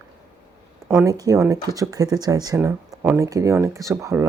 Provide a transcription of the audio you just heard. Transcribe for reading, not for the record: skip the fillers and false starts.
অনেকেই অনেক কিছু খেতে চাইছে না, অনেকেরই অনেক কিছু ভালো।